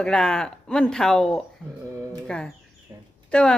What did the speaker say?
กหลามันเฒ่า เออ ค่ะ แต่ว่า